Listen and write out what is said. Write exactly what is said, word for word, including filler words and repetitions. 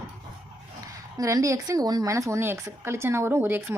இங்கே ரெண்டு எக்ஸ், இங்கே ஒன் மைனஸ் ஒன்று எக்ஸ். கழிச்சு என்ன வரும்? ஒரு எக்ஸ்.